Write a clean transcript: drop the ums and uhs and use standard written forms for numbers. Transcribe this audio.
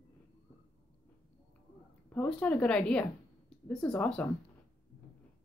Post had a good idea. This is awesome.